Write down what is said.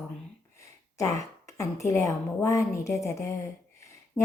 2 จากอันที่แล้วเมื่อวานนี้เด้อจ้ะเด้อ